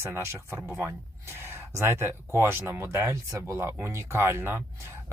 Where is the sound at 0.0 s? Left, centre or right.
Right.